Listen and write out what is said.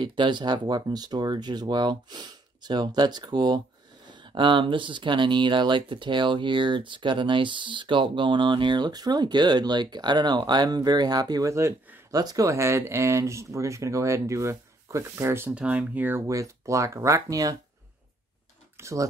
It does have weapon storage as well, so that's cool. This is kind of neat. I like the tail here. It's got a nice sculpt going on here. It looks really good. Like, I don't know. I'm very happy with it. Let's go ahead and we're just going to go ahead and do a quick comparison time here with Blackarachnia. So